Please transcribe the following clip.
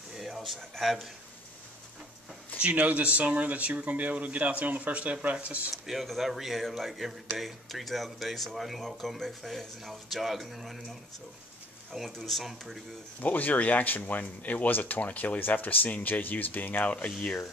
Yeah, I was happy. Did you know this summer that you were going to be able to get out there on the first day of practice? Yeah, because I rehab like every day, 3 times a day, so I knew I would come back fast, and I was jogging and running on it, so I went through the summer pretty good. What was your reaction when it was a torn Achilles after seeing Jay Hughes being out a year?